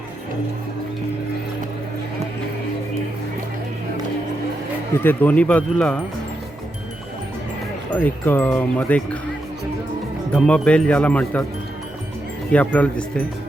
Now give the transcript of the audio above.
इथे दोन्ही बाजूला एक मध्ये एक धम्मबेल ज्याला म्हणतात ती आपल्याला दिसते.